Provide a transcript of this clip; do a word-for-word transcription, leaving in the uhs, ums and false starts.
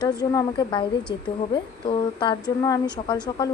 জন্য আমাকে বাইরে যেতে হবে, তো তার জন্য আমি সকাল সকাল।